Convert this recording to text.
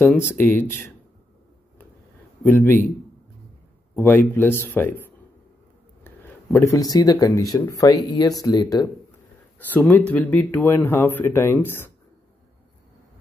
Son's age will be y plus 5. But if you'll see the condition, 5 years later, Sumit will be 2.5 times.